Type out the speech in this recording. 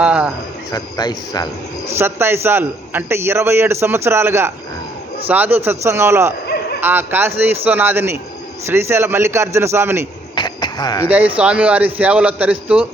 27 సాల్. 27 సాల్ అంటే 27 సంవత్సరాలుగా సాధు సత్సంగంలో ఆ కాశీ విశ్వనాథుని, శ్రీశైల మల్లికార్జున స్వామిని ఇదే స్వామివారి సేవలో తరిస్తూ.